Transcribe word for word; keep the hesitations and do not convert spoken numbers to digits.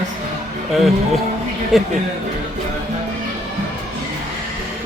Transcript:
เออ